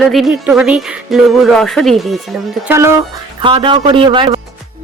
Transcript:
দিনই একটুখানি লেবুর রসও দিয়ে দিয়েছিলাম। তো চলো খাওয়া দাওয়া করি এবার।